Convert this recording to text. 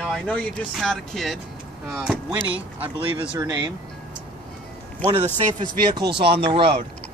Now, I know you just had a kid, Winnie, I believe is her name. One of the safest vehicles on the road.